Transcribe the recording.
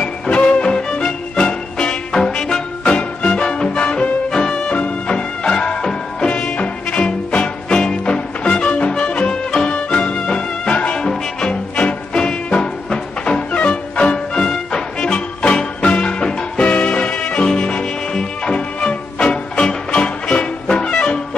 (no speech)